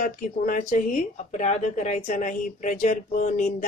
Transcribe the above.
की कोणाचंही अपराध करायचा नाही, प्रजल्प, निंदा.